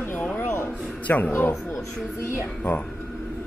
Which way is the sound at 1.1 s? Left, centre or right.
Left.